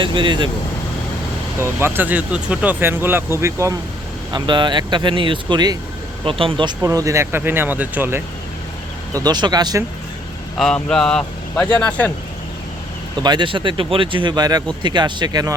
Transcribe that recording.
বেরিয়ে যাব। তো বাচ্চা যেহেতু ছোট, ফ্যানগুলা খুবই কম, আমরা একটা ফ্যানই ইউজ করি। প্রথম 10-15 দিন একটা ফ্যানই আমাদের চলে। তো দর্শক আসেন, আমরা ভাইজান আসেন। তো ভাইদের সাথে একটু পরিচয় হই, ভাইরা কোত্থেকে আসছে, কেন।